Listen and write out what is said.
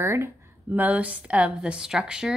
Most of the structure.